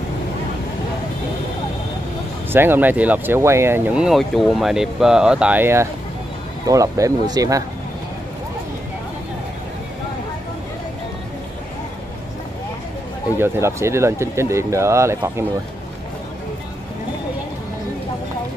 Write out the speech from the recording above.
Sáng hôm nay thì Lộc sẽ quay những ngôi chùa mà đẹp ở tại Tô Lộc để mọi người xem ha. Bây giờ thì Lộc sẽ đi lên trên chánh điện để lạy Phật nha mọi người.